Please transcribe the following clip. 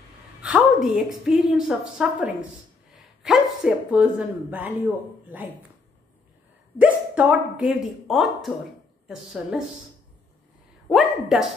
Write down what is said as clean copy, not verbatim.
How the experience of sufferings helps a person value life. This thought gave the author a solace. One does